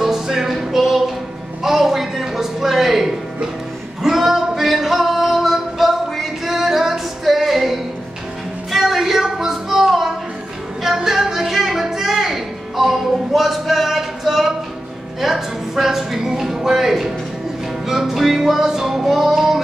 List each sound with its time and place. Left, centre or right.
0.0 s music: centre
15.1 s a sound: centre
17.8 s music: centre